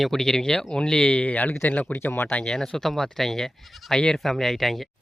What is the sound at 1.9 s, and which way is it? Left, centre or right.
Speech, left.